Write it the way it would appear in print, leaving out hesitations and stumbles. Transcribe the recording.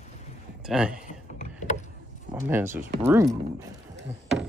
Dang. My man's was rude.